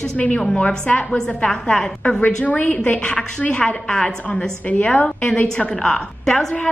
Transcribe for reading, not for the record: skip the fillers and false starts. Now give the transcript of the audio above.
Just made me more upset was the fact that originally they actually had ads on this video and they took it off. Bowser had